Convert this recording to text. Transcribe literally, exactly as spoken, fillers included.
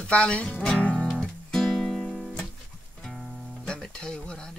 Violent room. Let me tell you what I do.